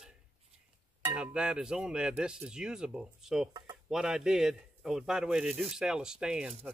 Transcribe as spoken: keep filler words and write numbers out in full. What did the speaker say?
Now that is on there, this is usable. So what I did, oh, by the way, they do sell a stand, a